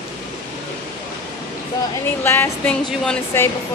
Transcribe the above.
So any last things you want to say before?